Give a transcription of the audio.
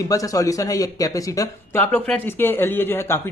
Simple सा solution है ये कैपेसिटर। तो आप लोग फ्रेंड्स इसके लिए जो है काफी